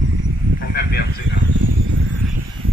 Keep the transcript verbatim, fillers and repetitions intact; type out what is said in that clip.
Hpung hpe myap sing a.